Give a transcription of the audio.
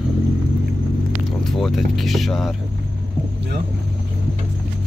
Ott volt egy kis sár. Ja.